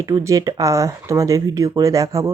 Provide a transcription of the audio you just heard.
To Z তোমাদের video করে দেখাবো।